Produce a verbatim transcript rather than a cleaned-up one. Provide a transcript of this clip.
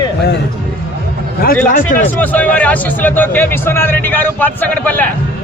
శ్రీ లక్ష్మీ నరసింహస్వామి వారి ఆశీస్సులతో కె విశ్వనాథ్ రెడ్డి గారు, పాత సంగడిపల్లె.